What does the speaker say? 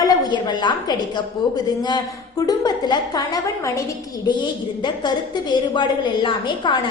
உயர்வெல்லாம் கிடைக்க போகுதுங்க. குடும்பத்துல கணவன் மனைவிக்கு இடையே இருந்த கருத்து வேறுபாடுகள் எல்லாமே காண.